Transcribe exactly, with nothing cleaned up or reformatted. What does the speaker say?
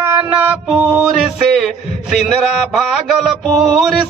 दानापुर से, सिंदरा भागलपुर।